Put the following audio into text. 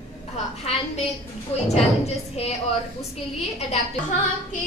Hand में कोई challenges है और उसके लिए अडेप्टिव। हाँ के।